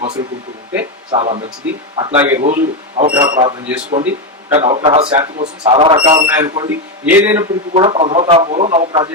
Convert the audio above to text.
మసులుకుంటూ ఉంటే చాలా మంచిది. అట్లాగే రోజు నవగ్రహ ప్రార్థన చేసుకోండి. ఇంకా నవగ్రహ శాంతి కోసం చాలా రకాలు ఉన్నాయనుకోండి. ఏదైనప్పటికీ కూడా ప్రథమతాంబూలం నవగ్రహ.